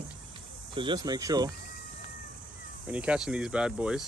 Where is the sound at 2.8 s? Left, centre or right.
Centre.